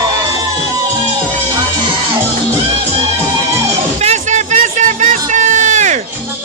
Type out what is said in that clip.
Faster, faster, faster!